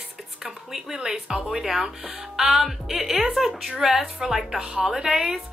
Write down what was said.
It's completely lace all the way down. It is a dress for like the holidays.